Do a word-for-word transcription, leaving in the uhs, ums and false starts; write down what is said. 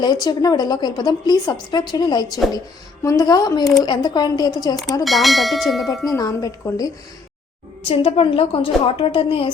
Late చేయకుండా వీడియోలోకి వెళ్ళిపోదాం. ప్లీజ్ సబ్స్క్రైబ్ చేయండి, లైక్ చేయండి. ముందుగా మీరు ఎంత క్వాంటిటీ అయితే చేస్తున్నారో దాన్ని బట్టి చింతపండుని నానబెట్టుకోండి. చింతపండులో కొంచెం హాట్ వాటర్ని.